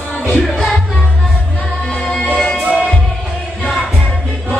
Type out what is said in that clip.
Not everybody.